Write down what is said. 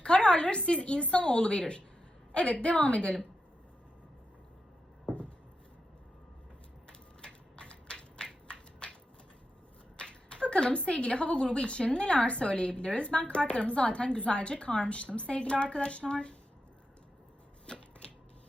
Kararları siz insanoğlu verir. Evet, devam edelim. Bakalım sevgili hava grubu için neler söyleyebiliriz? Ben kartlarımı zaten güzelce karmıştım sevgili arkadaşlar.